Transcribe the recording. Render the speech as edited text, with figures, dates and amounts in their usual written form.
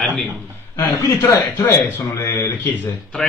Anni. Quindi tre sono le chiese. Tre.